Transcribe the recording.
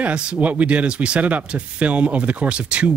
What we did is we set it up to film over the course of 2